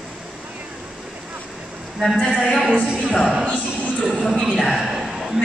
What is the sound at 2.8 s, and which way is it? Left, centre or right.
Music, right.